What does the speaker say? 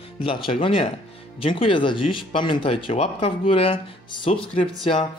Dlaczego nie? Dziękuję za dziś. Pamiętajcie, łapka w górę, subskrypcja.